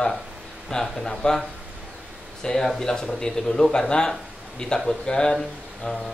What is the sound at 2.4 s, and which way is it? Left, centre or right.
Speech, centre.